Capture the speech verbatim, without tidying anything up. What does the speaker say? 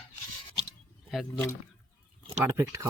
একদম পারফেক্ট খাবার।